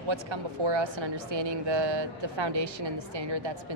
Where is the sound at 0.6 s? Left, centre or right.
Right.